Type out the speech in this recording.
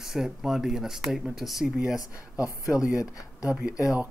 Said Monday in a statement to CBS affiliate WLKY.